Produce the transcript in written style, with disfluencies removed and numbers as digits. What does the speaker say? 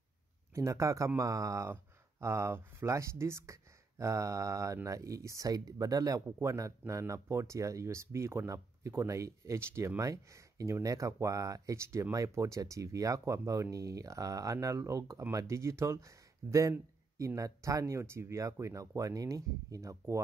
Inakaa kama flash disk, na side, badala ya kukuwa na port ya USB iko na HDMI yenye unaweka kwa HDMI port ya TV yako ambayo ni analog ama digital, then ina turn hiyo TV yako inakuwa nini? Inakuwa.